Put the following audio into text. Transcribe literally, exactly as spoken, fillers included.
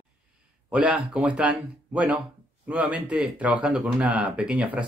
Hola, ¿cómo están? Bueno, nuevamente trabajando con una pequeña frase.